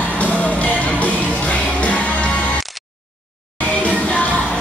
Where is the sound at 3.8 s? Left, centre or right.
Left.